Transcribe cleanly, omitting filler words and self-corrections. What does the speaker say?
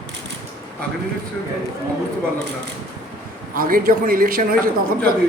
আগের ইলেকশন বুঝতে পারলাম না। আগের যখন ইলেকশন হয়েছে তখন তো।